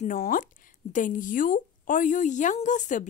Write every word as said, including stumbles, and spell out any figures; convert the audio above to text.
Not, then you or your younger sibling.